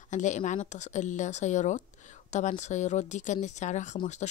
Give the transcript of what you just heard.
هنلاقي معانا السيارات. طبعا السيارات دي كانت سعرها 15.